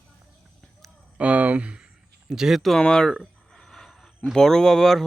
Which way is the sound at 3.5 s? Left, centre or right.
Centre.